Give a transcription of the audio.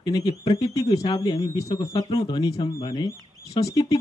किनकि प्रकृतिको हिसाबले हामी विश्वको 17औं धनी छौँ भने संस्कृतिको।